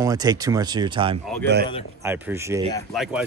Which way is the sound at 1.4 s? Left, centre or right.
Right.